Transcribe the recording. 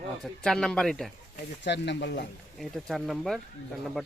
আচ্ছা, 4 নাম্বার এটা। এই যে 4 নাম্বার লাল। এটা 4 নাম্বার, 4 নাম্বার।